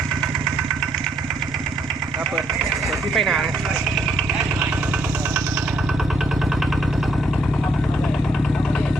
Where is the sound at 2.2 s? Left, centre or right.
Centre.